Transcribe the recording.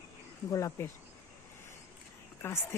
গোলাপের কাছ থেকে।